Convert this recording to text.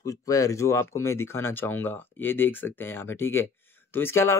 Square जो आपको मैं दिखाना चाहूँगा, ये देख सकते हैं यहाँ पे, ठीक है। तो इसके अलावा।